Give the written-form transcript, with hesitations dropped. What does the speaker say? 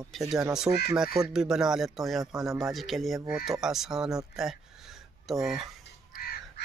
फिर जो है ना सूप मैं खुद भी बना लेता हूँ इरफाना बाजी के लिए, वो तो आसान होता है। तो।